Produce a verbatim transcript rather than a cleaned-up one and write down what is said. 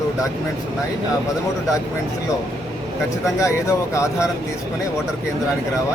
Documents ఉన్నాయి. ఆ పదమూడు డాక్యుమెంట్స్లో ఖచ్చితంగా ఏదో ఒక ఆధారం తీసుకుని ఓటర్ కేంద్రానికి రావాలి.